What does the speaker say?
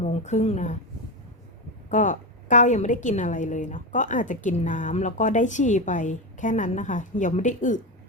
โมงครึ่งนะคะ ก็ก้าวยังไม่ได้กินอะไรเลยเนาะก็อาจจะกินน้ำแล้วก็ได้ฉี่ไปแค่นั้นนะคะยังไม่ได้อึ